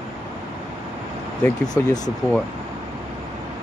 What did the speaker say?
Thank you for your support.